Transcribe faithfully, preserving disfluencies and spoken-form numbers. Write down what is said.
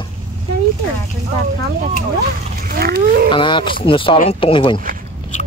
អាណានៅសល់ទុកនេះវិញ។